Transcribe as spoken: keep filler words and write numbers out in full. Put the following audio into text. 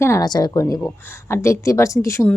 নাড়াচাড়া করে নেব। আর দেখতেই পাচ্ছেন কি সুন্দর।